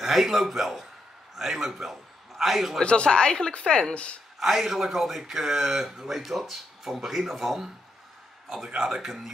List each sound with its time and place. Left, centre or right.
0.0 s a man's voice: centre
2.8 s a woman's voice: left
4.4 s speech: centre